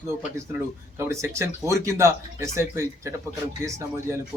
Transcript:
పట్టిస్తున్నాడు. కాబట్టి సెక్షన్ 4 కింద ఎస్ఐపై చట్ట ప్రకారం కేసు నమోదు చేయాలని.